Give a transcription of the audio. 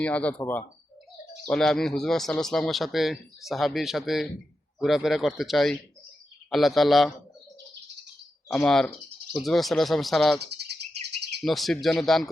আজাদ হবা। বলে আমি হুজুর সাল্লাহ ইসলামের সাথে সাহাবীর সাথে ঘোরাফেরা করতে চাই। আল্লাহ তাআলা আমার হুজুর সাল্লাহ সারা নসিব যেন দান।